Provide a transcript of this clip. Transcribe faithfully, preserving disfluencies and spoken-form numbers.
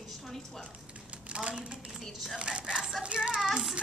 twenty twelve. All you hippies need to shove that grass up your ass.